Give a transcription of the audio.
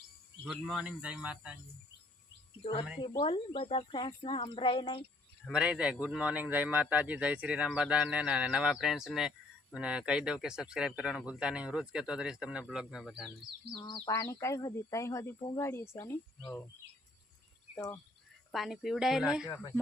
Good morning, જય માતાજી. જોરથી બોલ, બધા ફ્રેન્ડ્સને સંભળાય નહીં. સંભળાઈ જાય. ગુડ મોર્નિંગ, જય માતાજી, જય શ્રી રામ બધાને અને નવા ફ્રેન્ડ્સને અને કહી દઉં કે સબસ્ક્રાઈબ કરવાનું ભૂલતા નહીં. હું રોજ કહેતો જ રહીશ તમને બ્લોગમાં બધાને. હા, પાણી કઈ હોદી તઈ હોદી પોગાડ્યું છે ને? હો. તો પાણી પીવડાય લે. કેવા પછી.